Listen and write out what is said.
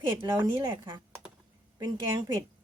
ผ็ดเรานี่แหละค่ะ เป็นแกงเผ็ด